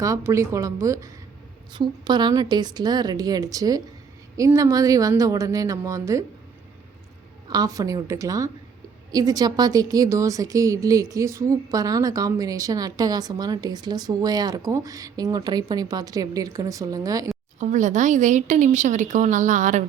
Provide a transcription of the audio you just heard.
புளி குழம்பு சூப்பரான டேஸ்ட்டில் ரெடி ஆகிடுச்சு. இந்த மாதிரி வந்த உடனே நம்ம வந்து ஆஃப் பண்ணி விட்டுக்கலாம். இது சப்பாத்திக்கு, தோசைக்கு, இட்லிக்கு சூப்பரான காம்பினேஷன், அட்டகாசமான டேஸ்ட்டில் சுவையாக இருக்கும். நீங்கள் ட்ரை பண்ணி பார்த்துட்டு எப்படி இருக்குன்னு சொல்லுங்கள். அவ்வளோதான். இதை 8 நிமிஷம் வரைக்கும் நல்லா ஆற.